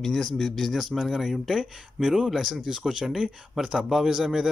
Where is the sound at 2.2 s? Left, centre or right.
Centre.